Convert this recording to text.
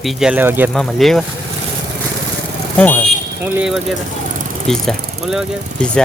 Pizza લેવા ગયા મામા, લેવા શું હે? હું લેવા ગયા? પીઝા. હું લેવા ગયા? પીઝા.